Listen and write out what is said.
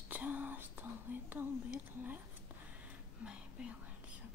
Just a little bit left. Maybe let's.